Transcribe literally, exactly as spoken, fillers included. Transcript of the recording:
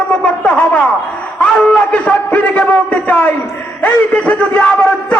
কর্মকর্তা হবা। আল্লাহকে সাক্ষী রেখে বলতে চাই, এই দেশে যদি আবার।